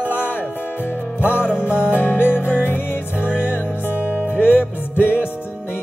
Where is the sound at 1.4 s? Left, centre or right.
Right.